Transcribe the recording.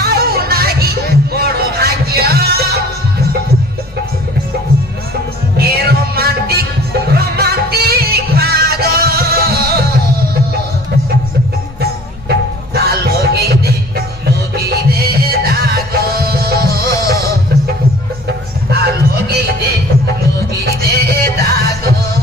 ଆଉ ନାହିଁ ବଡ଼ ଭାଗ୍ୟ। ଏ ରୋମାଣ୍ଟିକ, ରୋମାଣ୍ଟିକ ପାଗ। ଲଗେଇ ଦେ, ଲଗେଇ ଦେ ଦାଗ। ଲଗେଇ ଦେ, ଲଗେଇ ଦେ ଦାଗ।